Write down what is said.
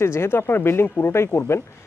যেহেতু আপনারা বিল্ডিং পুরোটাই করবেন,